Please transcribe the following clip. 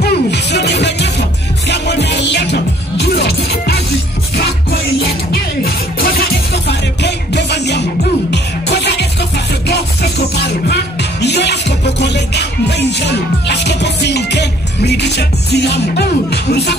Sono impegnato, siamo nel letto, giuro, anzi, spacco il letto. Cosa esco a fare? Poi dove andiamo? Cosa esco a fare? Boh, se scopare. Io la scopo con le gambe in cielo, la scopo finché mi dice ti amo. Un sacco.